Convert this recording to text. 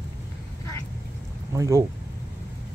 はいよ。